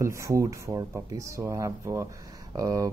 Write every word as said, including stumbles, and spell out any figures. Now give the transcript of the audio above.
Food for puppies. So I have uh, uh,